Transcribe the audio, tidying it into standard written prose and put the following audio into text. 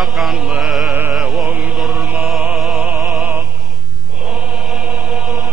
Къанлы онгдурмакъ.